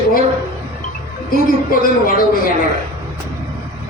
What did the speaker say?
भर दूध उत्पादन वाढवलं जाणार आहे.